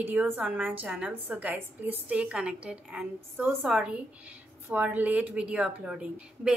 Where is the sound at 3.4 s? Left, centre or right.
Right.